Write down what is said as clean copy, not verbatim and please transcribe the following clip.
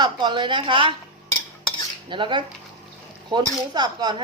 สับก่อนเลยนะคะ เดี๋ยวเราก็ คนหมูสับก่อน